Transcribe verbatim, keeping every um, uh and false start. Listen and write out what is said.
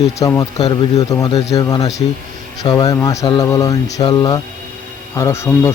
চমৎকার ভিডিও তোমাদের যে বানাচ্ছি, সবাই মাশাল্লাহ বলো, ইনশাল্লাহ আরও সুন্দর।